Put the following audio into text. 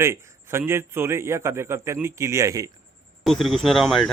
संजय चोरे या कार्यकर्त्यांनी केली आहे. श्रीकृष्णराव.